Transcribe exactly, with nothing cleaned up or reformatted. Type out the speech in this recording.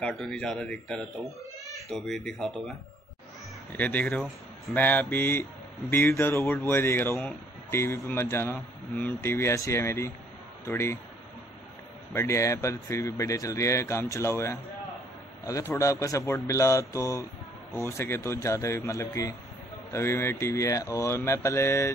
Cartoon ही ज़्यादा देखता रहता हूँ, तो अभी दिखाता हूँ मैं। ये देख रहे हो, मैं अभी बीर the robot boy देख रहा हूँ। टीवी पे मत जाना, टीवी ऐसी है मेरी, थोड़ी बढ़िया है पर फिर भी बढ़िया चल रही है, काम चला हुआ है। अगर थोड़ा आपका सपोर्ट मिला तो हो सके तो ज़्यादा मतलब कि तभी मेरी टीवी है। और मैं पहले।